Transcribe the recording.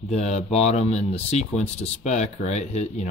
the bottom and the sequence to spec, right?